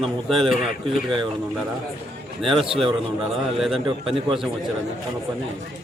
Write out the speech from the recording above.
ముద్దాయిలు ఎవరైనా అక్యూజ్డ్గా ఎవరైనా ఉండారా, నేరస్తులు ఎవరైనా ఉండాలా, లేదంటే పని కోసం వచ్చారని కనుక్కొని.